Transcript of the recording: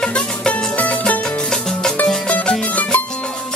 (no speech)